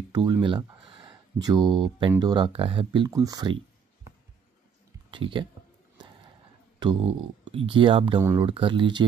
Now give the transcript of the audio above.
Tool मिला जो Pandora का है, बिल्कुल फ्री, ठीक है। तो ये आप डाउनलोड कर लीजिए।